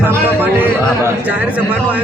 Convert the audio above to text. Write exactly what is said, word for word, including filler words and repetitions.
આપવા માટે જાહેર સભાનું.